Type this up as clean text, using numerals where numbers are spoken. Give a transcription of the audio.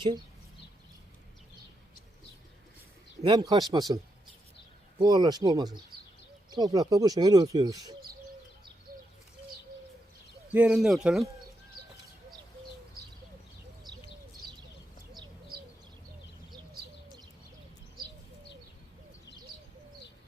Ki nem kaçmasın. Buharlaşma olmasın. Toprakla bu şekilde örtüyoruz. Diğerini de örtelim.